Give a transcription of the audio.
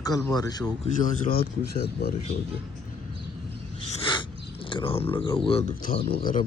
कल बारिश हो गई, आज रात को शायद बारिश हो जाए। कराम लगा हुआ है, उधर थान वगैरह।